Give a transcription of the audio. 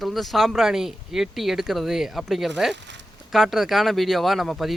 வந்து சாம்பிராணி எட்டி எடுக்கிறது அப்படிங்கிறத காட்டுறதுக்கான வீடியோவாக நம்ம பதிவு.